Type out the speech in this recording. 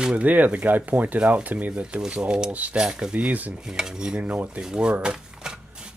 We were there, the guy pointed out to me that there was a whole stack of these in here, and he didn't know what they were.